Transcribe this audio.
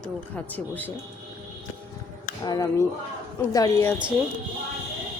তো খাচ্ছে বসে, আর আমি দাঁড়িয়ে আছি।